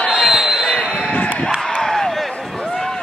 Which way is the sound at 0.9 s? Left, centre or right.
Centre.